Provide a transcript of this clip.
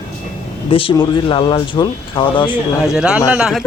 দেশি মুরগির লাল লাল ঝোল খাওয়া দাওয়া শুরু হবে। রান্না না।